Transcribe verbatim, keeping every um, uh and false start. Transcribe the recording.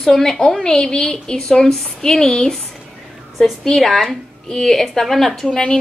Son de Old Navy y son skinnies. Se estiran y estaban a dos noventa y nueve.